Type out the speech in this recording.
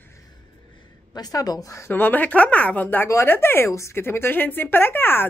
Mas tá bom, não vamos reclamar, vamos dar glória a Deus, porque tem muita gente desempregada.